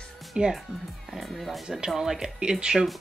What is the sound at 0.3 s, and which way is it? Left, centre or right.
Speech, right.